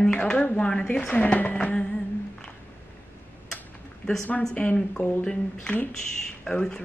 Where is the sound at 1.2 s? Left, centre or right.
Left.